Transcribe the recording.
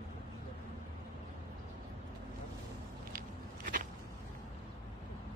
(no speech)